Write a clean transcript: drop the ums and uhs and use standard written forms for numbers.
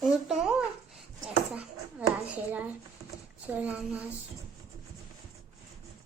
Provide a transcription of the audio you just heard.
Unuttum ama neyse. Öyle şeyler söylenmez.